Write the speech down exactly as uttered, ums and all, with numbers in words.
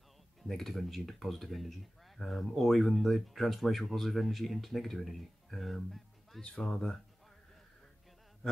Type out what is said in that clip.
Negative energy into positive energy, um, or even the transformation of positive energy into negative energy. Um, his father.